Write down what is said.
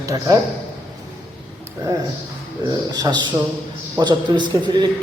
টাকা। হ্যাঁ, 775 স্কোয়ার ফিটের।